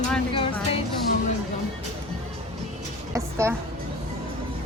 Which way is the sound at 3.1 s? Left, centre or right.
Centre.